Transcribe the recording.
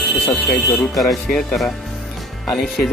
तर सबस्क्राईब जरूर करा, शेअर करा आणि शेजारी.